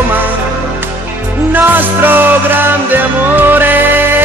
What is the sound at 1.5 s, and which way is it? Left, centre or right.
Music, right.